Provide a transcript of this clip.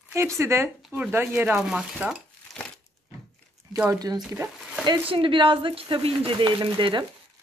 Hepsi de burada yer almakta. Gördüğünüz gibi. Evet, şimdi biraz da kitabı inceleyelim derim.